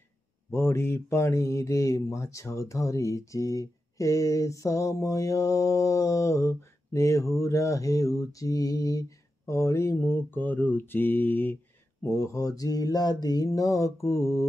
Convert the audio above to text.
ବଢ଼ି ପାଣିରେ ମାଛ ଧରିଛି। ହେ ସମୟ ନେହୁରା ହେଉଛି, ଅଳି ମୁଁ କରୁଛି ମୋ ହଜିଲା ଦିନକୁ।